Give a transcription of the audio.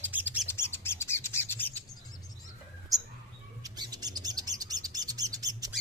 (no speech)